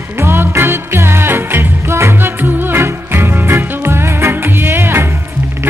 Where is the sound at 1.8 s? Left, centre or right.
Right.